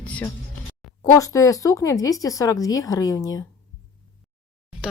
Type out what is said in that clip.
Коштує сукня 242 гривні.